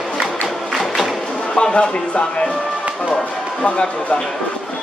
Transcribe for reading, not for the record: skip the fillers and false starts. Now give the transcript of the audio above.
放较轻松的，好，放较轻松的。